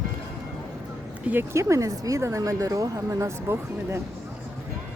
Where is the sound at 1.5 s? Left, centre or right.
Right.